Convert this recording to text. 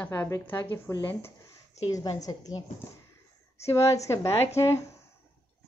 Fabric था कि full length sleeves बन सकती हैं। उसके बाद इसका बैक है।